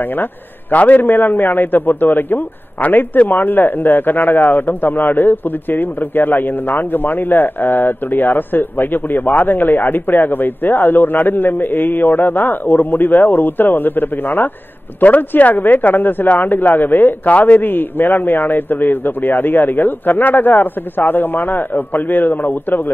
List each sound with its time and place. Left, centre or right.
0.1 s a man's voice: left